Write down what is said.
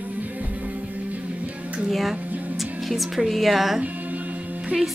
Yeah, she's pretty